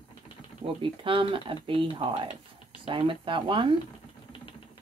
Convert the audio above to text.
will become a beehive. Same with that one.